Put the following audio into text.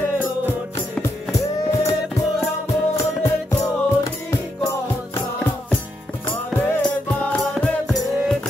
ওঠে। পোড়া মনে তোরই কথা বারে বারে।